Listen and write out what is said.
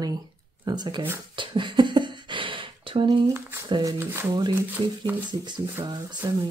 That's okay. 20, 30, 40, 50, 65, 70,